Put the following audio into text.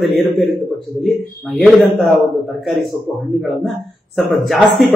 ಏರುಪೇರಿದ್ದ ಪಕ್ಷದಲ್ಲಿ ನಾವು ಹೇಳಿದಂತಹ ಒಂದು ತರಕಾರಿ, ಸೊಪ್ಪು, ಹಣ್ಣುಗಳನ್ನ ಸ್ವಲ್ಪ ಜಾಸ್ತಿ.